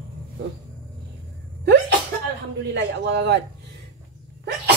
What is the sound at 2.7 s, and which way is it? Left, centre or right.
Speech, right.